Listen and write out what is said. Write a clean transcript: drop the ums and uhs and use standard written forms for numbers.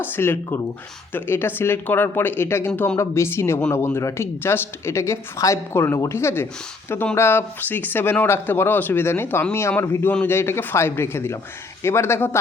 Select করব। তো এটা সিলেক্ট করার পরে এটা কিন্তু আমরা বেশি নেব না বন্ধুরা, ঠিক জাস্ট এটাকে 5 করে নেবো, ঠিক আছে। তো তোমরা 6 7ও রাখতে পারো, অসুবিধা নেই। তো আমি আমার ভিডিও অনুযায়ী এটাকে 5 রেখে দিলাম। এবার দেখো।